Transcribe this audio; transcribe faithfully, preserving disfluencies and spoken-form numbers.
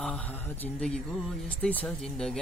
आहा, जिन्दगीको यस्तै छ जिन्दगानी।